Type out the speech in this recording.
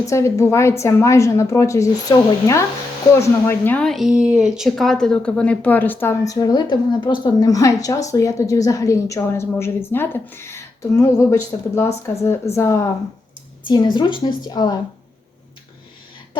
Це відбувається майже на протязі всього дня, кожного дня, і чекати, доки вони перестануть сверлити, в мене просто немає часу, я тоді взагалі нічого не зможу відзняти. Тому вибачте, будь ласка, за ці незручності, але.